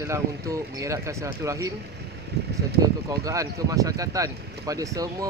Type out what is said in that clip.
Adalah untuk mengeratkan silaturahim serta kekeluargaan, kemasyarakatan kepada semua.